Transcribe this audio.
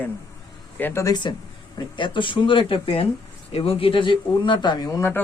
প্যান্টটা দেখছেন, মানে এত সুন্দর একটা প্যান্ট। এবং কি এটা যে ওড়নাটা, আমি ওড়নাটাও